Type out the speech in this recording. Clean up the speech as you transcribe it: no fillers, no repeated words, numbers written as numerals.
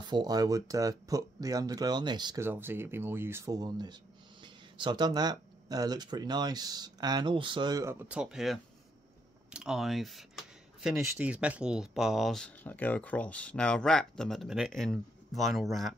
I thought I would put the underglow on this because obviously it'd be more useful on this. So I've done that. Looks pretty nice. And also up the top here, I've finished these metal bars that go across. Now I've wrapped them at the minute in vinyl wrap.